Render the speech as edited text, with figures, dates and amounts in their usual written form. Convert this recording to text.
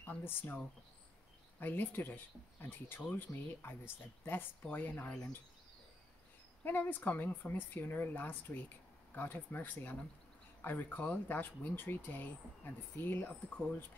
On the snow. I lifted it and he told me I was the best boy in Ireland. When I was coming from his funeral last week, God have mercy on him, I recalled that wintry day and the feel of the cold.